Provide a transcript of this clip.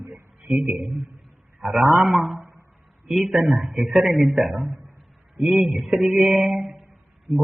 ಹೀಗೆ ರಾಮ ಈತನ ಹೆಸರಿನಿಂದ ಈ ಹೆಸರಿಗೆ.